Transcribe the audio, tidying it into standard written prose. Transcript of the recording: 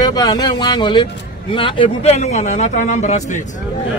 Ebe a na-enwe aṅụrị na ebube nwa na-anata Anambra Steeti.